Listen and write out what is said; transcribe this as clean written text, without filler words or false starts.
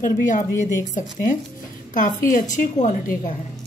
पर भी आप ये देख सकते हैं, काफ़ी अच्छी क्वालिटी का है।